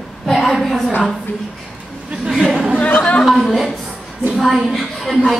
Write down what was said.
My eyebrows are on fleek. My lips, divine, and my